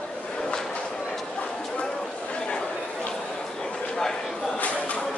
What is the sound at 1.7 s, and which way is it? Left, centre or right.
Chatter, left.